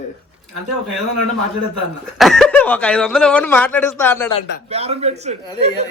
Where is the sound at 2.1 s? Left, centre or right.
Centre.